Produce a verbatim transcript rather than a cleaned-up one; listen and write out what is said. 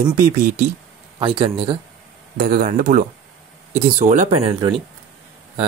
M P P T icon එක දැක ගන්න පුළුවන්. ඉතින් සෝලාර් පැනල් වලින්.